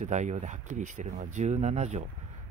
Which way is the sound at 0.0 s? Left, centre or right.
Right.